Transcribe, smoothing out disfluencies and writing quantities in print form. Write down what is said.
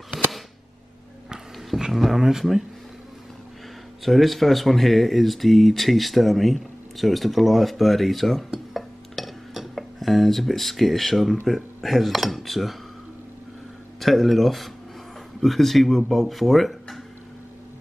Turn that on there for me. So this first one here is the T. Stirmi, so it's the Goliath bird eater, and it's a bit skittish, so I'm a bit hesitant to take the lid off because he will bolt for it.